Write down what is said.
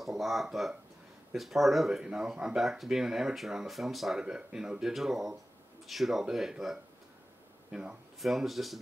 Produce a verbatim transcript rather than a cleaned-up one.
A lot, but it's part of it, you know. I'm back to being an amateur on the film side of it. You know, digital, I'll shoot all day, but, you know, film is just a